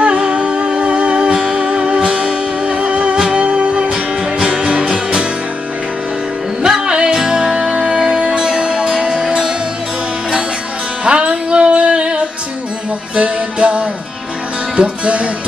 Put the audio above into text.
My eyes, I'm going out to walk the dog, walk the